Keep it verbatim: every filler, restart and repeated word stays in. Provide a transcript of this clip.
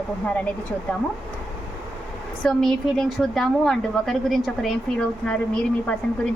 అనుకుంటున్నారు అనేది చూద్దాము. సో మీ ఫీలింగ్స్ చూద్దాము. అండ్ ఒకరి గురించి ఒకరు ఏం ఫీల్ అవుతున్నారు, మీరు మీ పర్సన్ గురించి.